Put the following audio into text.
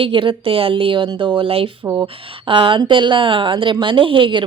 ಹೇಗಿರುತ್ತೆ ಅಲ್ಲಿ ಒಂದು ಲೈಫು ಅಂತೆಲ್ಲ, ಅಂದರೆ ಮನೆ ಹೇಗಿರ್ಬೋದು.